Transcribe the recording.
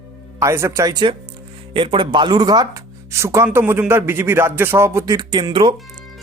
ISF চাইছে। এরপরে Balurghat, Sukanta Majumdar BJP রাজ্য সভাপতির কেন্দ্র।